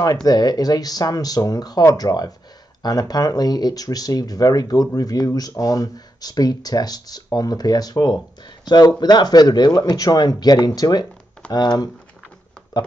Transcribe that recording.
There is a Samsung hard drive, and apparently it's received very good reviews on speed tests on the PS4. So without further ado, let me try and get into it. I